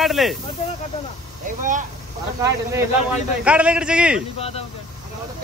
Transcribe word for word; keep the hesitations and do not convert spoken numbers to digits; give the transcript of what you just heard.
काट ले काट ले कट जाएगी।